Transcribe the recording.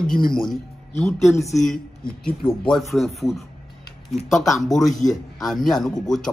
Give me money. You tell me say you keep your boyfriend food. You talk and borrow here, and me I no go go chop.